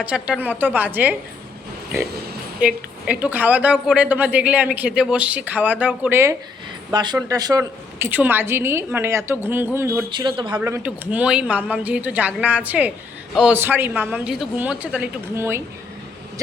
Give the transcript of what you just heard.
4টার মতো বাজে। একটু খাওয়া দাওয়া করে তোমরা দেখলে আমি খেতে বসছি। খাওয়া দাওয়া করে বাসন টাসন কিছু মাজিনি, মানে এত ঘুম ঘুম ধরছিল, তো ভাবলাম একটু ঘুমোই। মাম্মাম যেহেতু জাগনা আছে, ও সরি, মাম্মাম যেহেতু ঘুমোচ্ছে তাহলে একটু ঘুমোই।